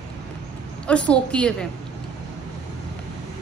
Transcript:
और सोक किए हुए।